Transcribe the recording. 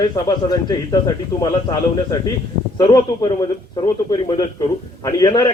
सभासदांच्या हितासाठी तुम्हाला चालवण्यासाठी सर्वतोपरी मदत करू आणि येणाऱ्या.